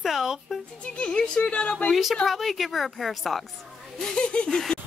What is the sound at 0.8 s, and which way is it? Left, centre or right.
Speech, left.